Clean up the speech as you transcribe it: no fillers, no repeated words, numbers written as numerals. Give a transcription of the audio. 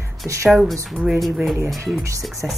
The show was really, really a huge success.